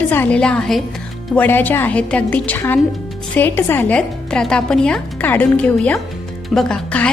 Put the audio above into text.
झालेल्या आहेत. वड्या ज्या आहेत त्या अगदी छान सेट झाल्यात. तर आता आपण या काढून घेऊया. बघा काय.